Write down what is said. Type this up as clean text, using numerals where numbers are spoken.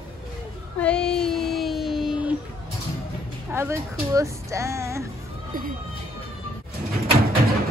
Hey, all the cool stuff.